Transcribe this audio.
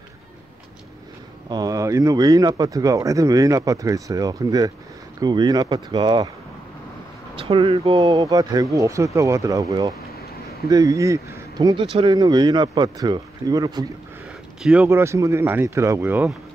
있는 외인 아파트가, 오래된 외인 아파트가 있어요. 근데 그 외인 아파트가 철거가 되고 없어졌다고 하더라고요. 근데 이 동두천에 있는 외인 아파트, 이거를 기억을 하신 분들이 많이 있더라고요.